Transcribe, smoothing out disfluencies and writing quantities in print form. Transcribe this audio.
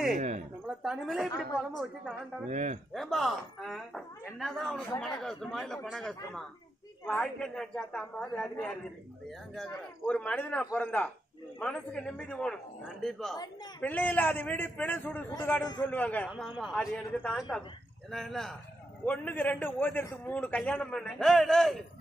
நம்மள தனிமையில இப்படி புலம்பு வச்சு ஆண்டவன். ஏம்பா, என்னதான் உனக்கு மன கஷ்டமா இல்ல பண கஷ்டமா? வாழ்க்கை நினைச்சா தாம்பா வேதனையா இருக்குது. ஏன் கேக்குற? ஒரு மனிதனா பிறந்தா மனசுக்கு நிம்மதி வேணும். கண்டிப்பா. பிள்ளை இல்லாத வீடு பிணை சுடுகாடுன்னு சொல்லுவாங்க. ஆமா ஆமா. அது எனக்கு தான் தகும். என்ன என்ன? 1க்கு 2 ஓதிரத்துக்கு 3 கல்யாணம் பண்ண. டேய் டேய்.